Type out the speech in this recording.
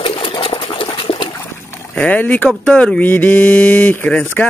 Helikopter, widih, keren sekali.